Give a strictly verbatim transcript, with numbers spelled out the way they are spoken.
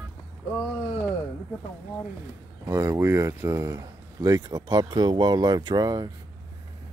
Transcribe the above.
Oh, look at the water. All right, we at uh, Lake Apopka Wildlife Drive.